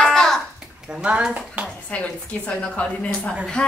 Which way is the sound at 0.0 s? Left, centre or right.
Centre.